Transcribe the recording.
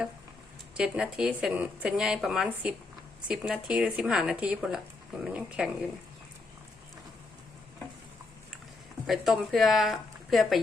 7 นาทีเส้นใหญ่ประมาณ10 นาทีหรือ15 นาทีพุ่นละนี่มันยังแข็งอยู่นี่ ไปต้มเพื่อไป